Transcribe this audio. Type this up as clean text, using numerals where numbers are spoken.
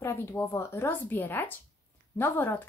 Prawidłowo rozbierać noworodka.